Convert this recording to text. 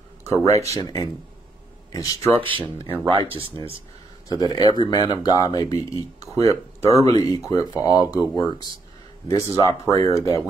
correction, and instruction in righteousness, so that every man of God may be equipped, thoroughly equipped for all good works. This is our prayer, that